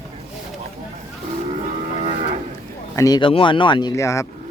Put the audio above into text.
อันนี้ก็ง่วนนอนอีกแล้วครับ